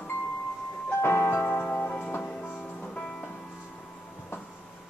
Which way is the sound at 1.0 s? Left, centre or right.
Left.